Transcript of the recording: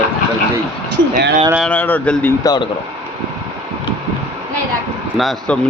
જલ્દી હેડો, જલ્દી ઉતાવળ કરો. નાસ્તો.